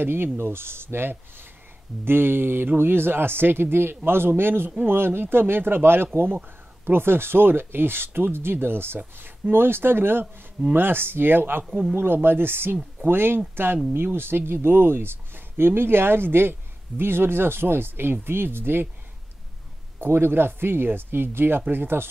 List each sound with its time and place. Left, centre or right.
0.0 s speech: right
20.0 s speech: right